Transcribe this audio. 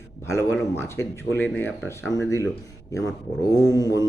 ভালো ভালো মাছের ঝোল এনে আপনার সামনে দিল, এ আমার পরম বন্ধু।